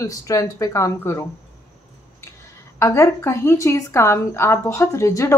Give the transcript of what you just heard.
Strength पे काम करो। अगर कहीं चीज़ काम आप बहुत रिजिड।